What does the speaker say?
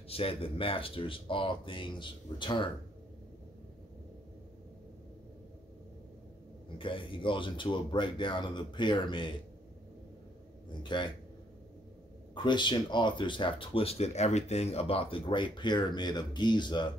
Said the masters, all things return. Okay, he goes into a breakdown of the pyramid. Okay. Christian authors have twisted everything about the Great Pyramid of Gizeh.